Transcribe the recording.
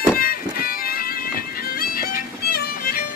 (no speech)